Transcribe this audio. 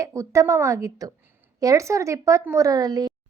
ಉತ್ತಮವಾಗಿತ್ತು. 2023ರಲ್ಲಿ.